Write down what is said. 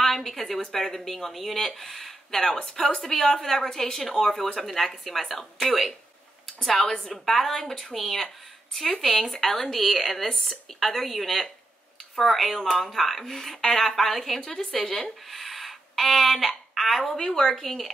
Because it was better than being on the unit that I was supposed to be on for that rotation, or if it was something that I could see myself doing. So I was battling between two things, L&D and this other unit, for a long time. And I finally came to a decision, and I will be working